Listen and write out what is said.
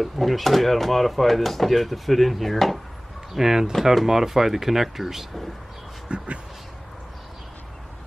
I'm going to show you how to modify this to get it to fit in here and how to modify the connectors.